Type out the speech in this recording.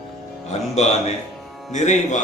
அன்பான நிறைவான.